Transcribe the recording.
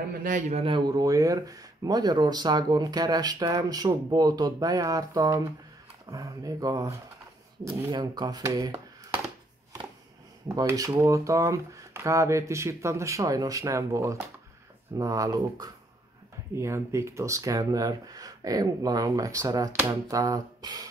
40 euróért. Magyarországon kerestem, sok boltot bejártam, még a milyen kaféba is voltam, kávét is ittam, de sajnos nem volt náluk ilyen Pictoscanner. Én nagyon megszerettem, tehát.